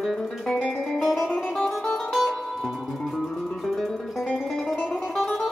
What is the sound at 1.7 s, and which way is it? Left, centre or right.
Music, centre.